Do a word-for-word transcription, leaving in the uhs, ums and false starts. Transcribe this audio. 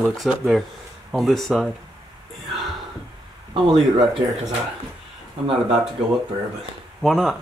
Looks up there on this side. Yeah. I'm gonna leave it right there because I, I'm not about to go up there, but. Why not?